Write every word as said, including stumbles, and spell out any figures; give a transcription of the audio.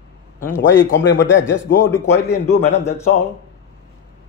Hmm, why you complain about that? Just go do quietly and do, madam. That's all.